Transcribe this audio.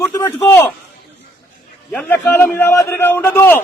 గుర్తుపెట్టుకో, ఎల్లకాలం ఇలా మాదిరిగా ఉండదు.